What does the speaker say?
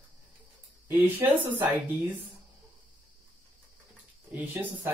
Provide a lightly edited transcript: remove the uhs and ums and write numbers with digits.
Asian societies